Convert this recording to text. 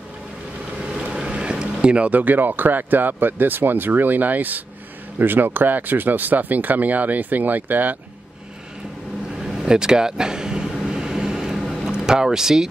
You know, they'll get all cracked up, but this one's really nice. There's no cracks, there's no stuffing coming out, anything like that. It's got power seat.